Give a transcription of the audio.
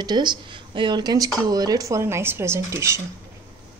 It is, you all can skewer it for a nice presentation.